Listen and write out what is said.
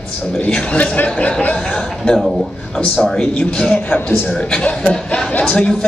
Somebody was like, no, I'm sorry, you can't have dessert until you